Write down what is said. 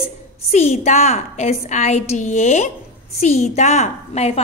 Sita. S-I-T-A, Sita. My